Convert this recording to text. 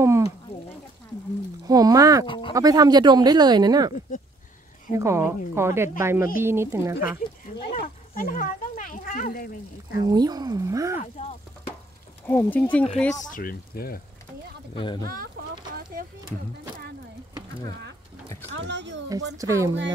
ม หอมมาก เอาไปทำยาดมได้เลยนะเนี่ย นี่ขอเด็ดใบมาบี้นิดหนึ่งนะคะ มันหอมตรงไหนคะ โอ้ยหอมมาก หอมจริงๆ คริส Extreme, yeah. Yeah, no. ขอเซลฟี่กับกัญชาหน่อย Yeah. เอาเราอยู่บน Extreme.